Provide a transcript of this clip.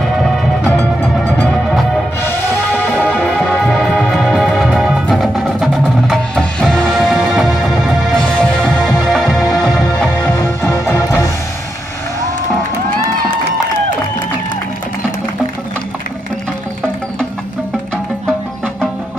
(no speech)